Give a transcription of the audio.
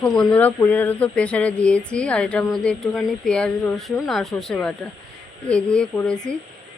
বন্ধুরা, পুঁইডাঁটাটা তো প্রেশারে দিয়েছি, আর এটার মধ্যে একটুখানি পেঁয়াজ, রসুন আর সর্ষে বাটা এ দিয়ে করেছি।